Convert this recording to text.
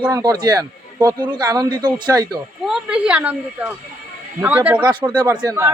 গ্রহণ করছেন, কতটুকু আনন্দিত, উৎসাহিত? খুব বেশি আনন্দিত। মুখে প্রকাশ করতে পারছেন না।